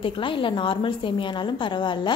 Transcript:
சேர்த்துக்கலாம், இல்லை நார்மல் சேமியானாலும் பரவாயில்ல.